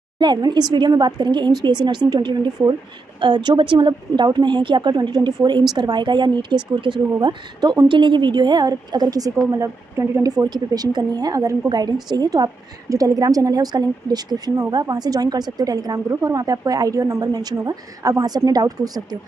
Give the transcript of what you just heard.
Hello everyone, इस video में बात करेंगे AIIMS BSc nursing 2024। जो बच्चे मतलब डाउट में हैं कि आपका 2024 एम्स करवाएगा या नीट के स्कोर के थ्रू होगा, तो उनके लिए ये वीडियो है। और अगर किसी को मतलब 2024 की प्रिपरेशन करनी है, अगर उनको गाइडेंस चाहिए तो आप जो टेलीग्राम चैनल है उसका लिंक डिस्क्रिप्शन में होगा, आप वहाँ से ज्वाइन कर सकते हो टेलीग्राम ग्रुप, और वहाँ पे आपको आईडी और नंबर मेंशन होगा, आप वहाँ से अपने डाउट पूछ सकते हो।